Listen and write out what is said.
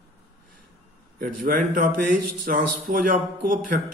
Adjoint of A is transpose of cofactor.